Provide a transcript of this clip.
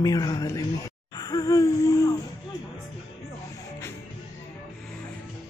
Let me. Hi.